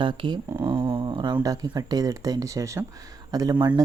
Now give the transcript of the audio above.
റൗണ്ടാക്കി cut ചെയ്തെടുത്തതിന് ശേഷം അതിൽ മണ്ണ്.